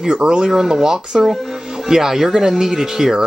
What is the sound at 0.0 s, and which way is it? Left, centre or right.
Speech, right.